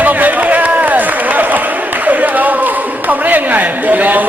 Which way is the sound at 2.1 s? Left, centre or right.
Right.